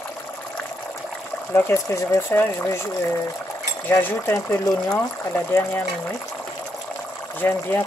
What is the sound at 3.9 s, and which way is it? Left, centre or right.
Speech, left.